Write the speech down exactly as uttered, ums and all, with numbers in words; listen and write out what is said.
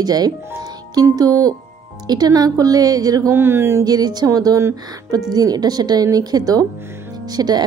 যায়। কিন্তু এটা না করলে যেরকম নিজের ইচ্ছা মতন প্রতিদিন এটা সেটা এনে খেত, সেটা।